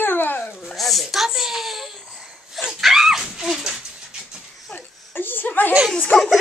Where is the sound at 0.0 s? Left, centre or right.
Left.